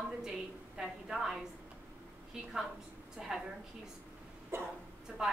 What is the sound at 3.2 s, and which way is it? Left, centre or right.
Speech, centre.